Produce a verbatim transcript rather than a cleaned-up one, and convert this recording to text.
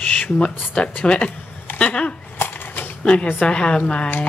Schmutz stuck to it. Okay, so I have my